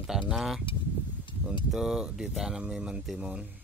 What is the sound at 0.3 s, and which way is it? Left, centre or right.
Speech, centre.